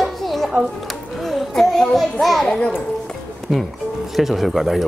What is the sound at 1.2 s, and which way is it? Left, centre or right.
Children playing, centre.